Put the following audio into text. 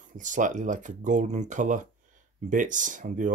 Slightly like a golden color bits, and the